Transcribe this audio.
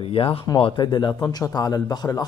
رياح معتدلة تنشط على البحر الأحمر.